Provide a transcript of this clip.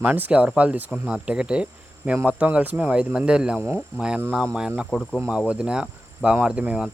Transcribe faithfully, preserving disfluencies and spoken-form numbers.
మనిషికి యాభై రూపాయలు తీసుకుంటున్నారు టికెట్. మేము మొత్తం కలిసి మేము ఐదు మంది వెళ్ళాము. మా అన్న, మా అన్న కొడుకు, మా వదిన, బావమరిది, మేమంతా.